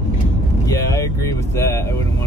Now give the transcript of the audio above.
Yeah, I agree with that. I wouldn't want